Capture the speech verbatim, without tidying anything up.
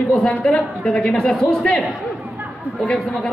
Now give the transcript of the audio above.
子さんからいただきました。そしてお客様から。